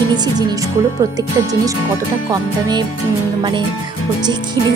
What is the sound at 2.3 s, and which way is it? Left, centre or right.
Speech, centre.